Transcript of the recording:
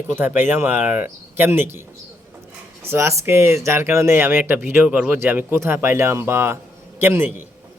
কোথায় পাইলাম আর কেমনে কি। সো আজকে যার কারণে আমি একটা ভিডিও করব যে আমি কোথায় পাইলাম বা কেমনে কি।